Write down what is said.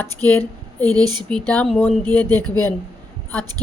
আজকের এই রেসিপিটা মন দিয়ে দেখবেন। আজকে।